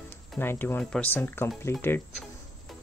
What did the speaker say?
91% completed.